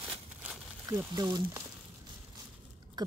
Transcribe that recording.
เกือบโดน